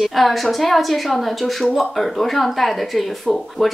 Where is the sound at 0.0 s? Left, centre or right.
Centre.